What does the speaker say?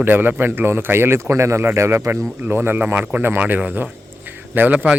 Development loan ಕೈಯಲ್ಲಿ ಇದ್ಕೊಂಡೇನಲ್ಲ, development ಲೋನೆಲ್ಲ ಮಾಡಿಕೊಂಡೇ ಮಾಡಿರೋದು. ಡೆವಲಪ್ ಆಗಿ.